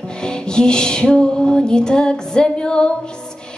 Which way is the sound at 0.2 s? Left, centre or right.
Centre.